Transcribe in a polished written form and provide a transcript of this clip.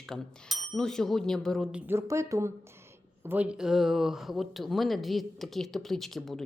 Ну, сьогодні беру дюрпету. От у мене дві такі теплички будуть.